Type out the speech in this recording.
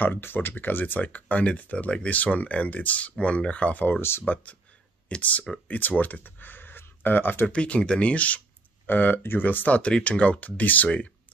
Hard to watch because it's like unedited like this one, and it's 1.5 hours, but it's worth it. After picking the niche, you will start reaching out this way.